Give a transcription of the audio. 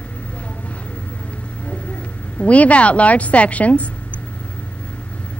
Weave out large sections.